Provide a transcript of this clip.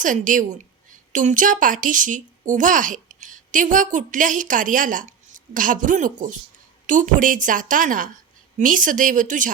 देऊन तुमच्या पाठीशी उभा आहे. तेव्हा कुठल्याही कार्याला घाबरू नकोस. तू पुढे जाताना मी सदैव तुझ्या.